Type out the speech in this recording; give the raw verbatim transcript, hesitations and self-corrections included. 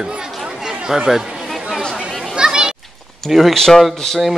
Bye, babe. You excited to see me?